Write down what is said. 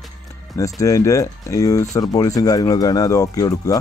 Next അതിന്റെ user പോളിസിയും കാര്യങ്ങളൊക്കെയാണ്, അത് ഓക്കെ കൊടുക്കുക.